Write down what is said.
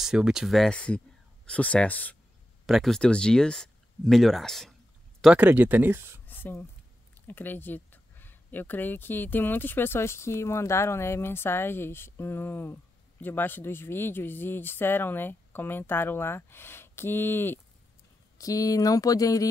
Você obtivesse sucesso, para que os teus dias melhorassem. Tu acredita nisso? Sim, acredito. Eu creio que tem muitas pessoas que mandaram, né, mensagens debaixo dos vídeos e disseram, né, comentaram lá que não poderiam.